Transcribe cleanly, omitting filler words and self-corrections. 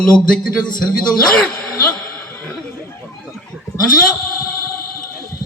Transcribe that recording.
লোক দেখতে সেলফি তুলবো।